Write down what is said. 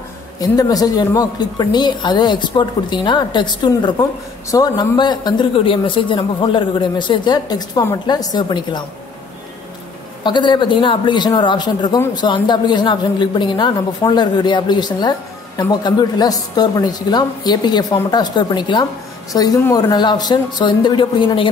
எந்த மெசேஜ் வேணுமோ கிளிக் பண்ணி அதை எக்ஸ்போர்ட் கொடுத்தீங்கன்னா டெக்ஸ்ட்டுன்னு இருக்கும். ஸோ நம்ம வந்திருக்கக்கூடிய மெசேஜை, நம்ம ஃபோனில் இருக்கக்கூடிய மெசேஜை டெக்ஸ்ட் ஃபார்மெட்டில் சேவ் பண்ணிக்கலாம். பக்கத்துலேயே பார்த்தீங்கன்னா அப்ளிகேஷன் ஒரு ஆப்ஷன் இருக்கும். ஸோ அந்த application option click பண்ணிங்கன்னா நம்ம ஃபோனில் இருக்கக்கூடிய அப்ளிகேஷனில் நம்ம கம்ப்யூட்டரில் ஸ்டோர் பண்ணி வச்சுக்கலாம். APK ஃபார்மெட்டாக ஸ்டோர் பண்ணிக்கலாம். ஸோ இதுவும் ஒரு நல்ல ஆப்ஷன். ஸோ இந்த வீடியோ பிடிக்கும்னு நினைக்கிறேன்.